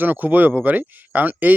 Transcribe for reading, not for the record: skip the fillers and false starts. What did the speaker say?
জন্য খুবই উপকারী, কারণ এই।